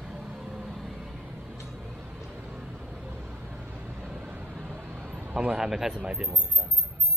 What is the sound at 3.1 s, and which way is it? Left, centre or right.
Vehicle, right.